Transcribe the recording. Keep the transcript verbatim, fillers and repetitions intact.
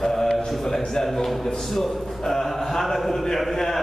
نشوف الاجزاء الموجودة في السوق. هذا كله بيعطينا.